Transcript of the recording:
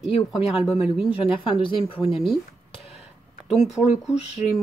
Et au premier album Halloween, j'en ai refait un deuxième pour une amie. Donc pour le coup, j'ai